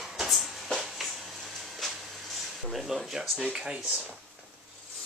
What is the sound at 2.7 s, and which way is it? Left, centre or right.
Speech, centre.